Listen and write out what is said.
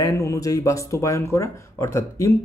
অনুযায়ী বাস্তবায়ন করা, অর্থাৎ।